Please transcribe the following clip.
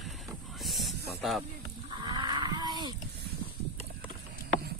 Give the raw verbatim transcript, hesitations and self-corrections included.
Mantap.